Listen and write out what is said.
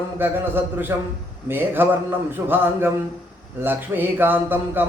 గగనసదృశం మేఘవర్ణం శుభాంగం Lakshmikantham.